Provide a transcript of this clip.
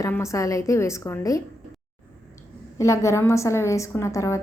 గరం మసాలా అయితే వేసుకోండి. ఇలా గరం మసాలా వేసుకున్న తర్వాత.